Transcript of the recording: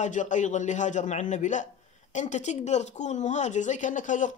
أيضا اللي هاجر مع النبي، لا، أنت تقدر تكون مهاجر زي كأنك هاجرت.